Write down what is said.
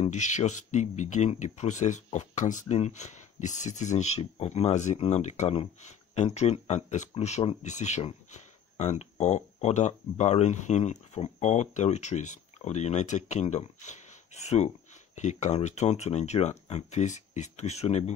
Expeditiously begin the process of cancelling the citizenship of Mazi Nnamdi Kanu, entering an exclusion decision and or order barring him from all territories of the United Kingdom so he can return to Nigeria and face his treasonable.